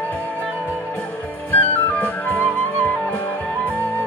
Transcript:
(no speech)